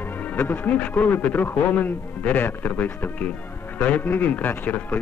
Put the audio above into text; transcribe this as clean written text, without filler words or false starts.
Випускник школи Петро Хомин, директор виставки. Хто, як не він, краще розповість.